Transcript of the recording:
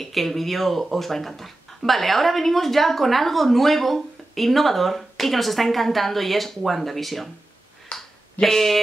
Que el vídeo os va a encantar. Vale, ahora venimos ya con algo nuevo, innovador y que nos está encantando, y es WandaVision. Yes.